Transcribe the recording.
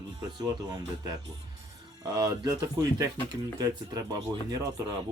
Будуть працювати, вам буде тепло. А для такої техніки, мені кажеться, треба або генератора, або